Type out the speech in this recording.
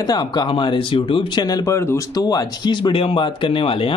आपका हमारे इस YouTube channel पर। दोस्तों आज की इस वीडियो में बात करने वाले हैं।